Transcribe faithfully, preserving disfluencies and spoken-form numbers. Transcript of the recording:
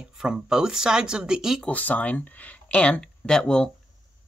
From both sides of the equal sign, and that will